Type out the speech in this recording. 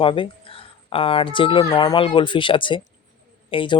পাবে। আর যেগুলো normal goldfish আছে, এই।